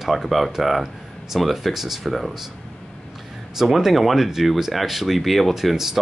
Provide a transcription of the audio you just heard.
Talk about some of the fixes for those. So one thing I wanted to do was actually be able to install.